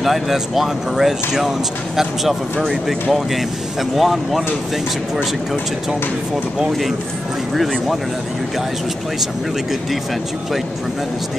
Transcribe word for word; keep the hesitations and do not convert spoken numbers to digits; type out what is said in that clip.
Tonight, that's Juan Perez Jones had himself a very big ball game. And Juan, one of the things, of course, and Coach had told me before the ball game that he really wanted out of you guys was play some really good defense. You played tremendous defense.